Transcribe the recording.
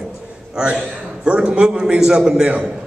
All right, vertical movement means up and down.